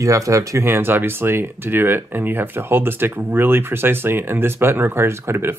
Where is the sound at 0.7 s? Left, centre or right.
Right.